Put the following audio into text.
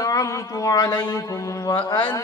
أنعمت عليكم.